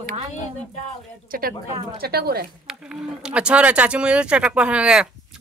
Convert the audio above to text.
चटक चटक हो रहा है। अच्छा हो रहा है चाची, मुझे तो चटक पसंद है।